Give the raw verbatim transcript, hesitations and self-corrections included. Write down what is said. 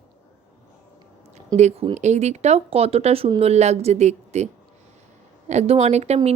দেখুন এই দিকটাও কতটা সুন্দর লাগছে দেখতে, একদম অনেকটা।